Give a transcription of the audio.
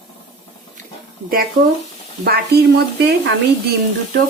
দেখো, বাটির মধ্যে আমি ডিম দুটো